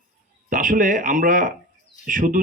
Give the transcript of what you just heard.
আসলে আমরা শুধু।